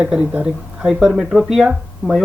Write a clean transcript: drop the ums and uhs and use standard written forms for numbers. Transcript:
ಕರೀತಾರೆ? ಹೈಪರ್ಮೆಟ್ರೋಪಿಯಾ.